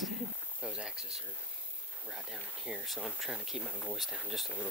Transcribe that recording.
Those axes are right down in here, so I'm trying to keep my voice down just a little.